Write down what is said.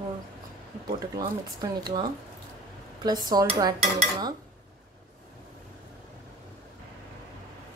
போட்டுக்கலாம், மிக்ஸ் பண்ணிக்கலாம். ப்ளஸ் சால்ட்டும் ஆட் பண்ணிக்கலாம்.